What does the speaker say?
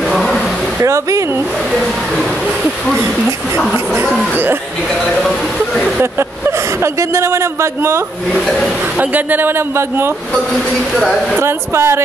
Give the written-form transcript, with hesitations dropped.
Robin! Ang ganda naman ng bag mo. Ang ganda naman ng bag mo. Transparent.